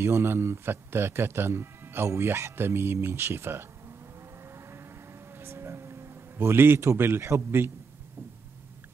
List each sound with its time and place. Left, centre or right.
0.0 s a man's voice: right
4.6 s vehicle: right
5.4 s a sound: right
7.0 s a man's voice: right